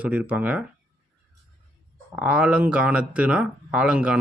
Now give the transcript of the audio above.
சொல்லியிருப்பாங்க. ஆலங்கானத்துனா ஆலங்கானம்.